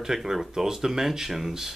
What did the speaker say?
Particular with those dimensions.